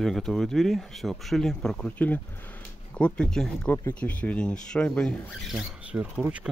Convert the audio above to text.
Две готовые двери, все обшили, прокрутили. Клопики, клопики в середине с шайбой, все, сверху ручка.